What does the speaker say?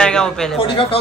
आएगा वो पहले। 45,000।